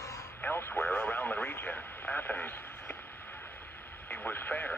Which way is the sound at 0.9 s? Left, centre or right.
Left.